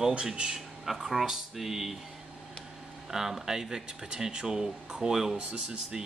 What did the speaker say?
Voltage across the Avector potential coils. This is the